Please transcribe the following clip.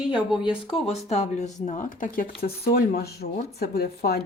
Я обов'язково ставлю знак, так як це соль мажор, це буде фа.